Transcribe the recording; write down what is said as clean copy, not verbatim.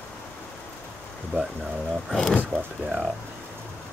The button on it. I'll probably swap it out.